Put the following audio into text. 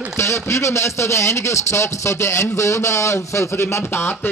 Der Herr Bürgermeister hat ja einiges gesagt von den Einwohnern und von den Mandaten.